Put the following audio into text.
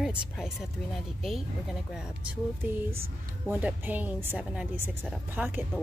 It's priced at $3.98. We're gonna grab two of these. We'll end up paying $7.96 out of pocket, but